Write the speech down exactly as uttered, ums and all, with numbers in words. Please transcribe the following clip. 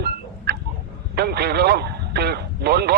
ทั้งถือก็ถือบนพ